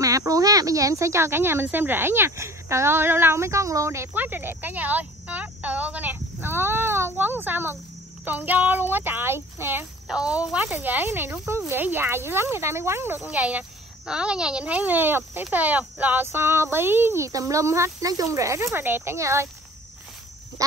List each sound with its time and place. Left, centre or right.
0.0 s speech: right
4.1 s speech: right
6.1 s speech: right
10.0 s speech: centre; by 17.3 s right
17.3 s speech: right
18.0 s speech: right
18.9 s speech: right
19.1 s speech: right